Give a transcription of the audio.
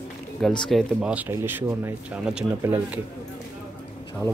గర్ల్స్కి అయితే బాగా స్టైలిష్గా ఉన్నాయి. చాలా చిన్న పిల్లలకి చాలా.